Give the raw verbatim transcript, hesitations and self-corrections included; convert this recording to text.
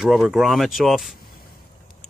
Rubber grommets off.